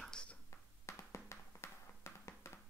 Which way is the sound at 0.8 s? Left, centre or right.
Left.